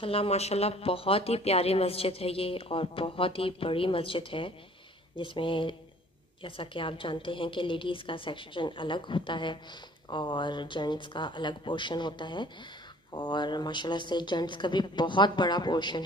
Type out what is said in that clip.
माशाल्लाह बहुत ही प्यारी मस्जिद है ये और बहुत ही बड़ी मस्जिद है, जिसमें जैसा कि आप जानते हैं कि लेडीज़ का सेक्शन अलग होता है और जेंट्स का अलग पोर्शन होता है। और माशाल्लाह से जेंट्स का भी बहुत बड़ा पोर्शन।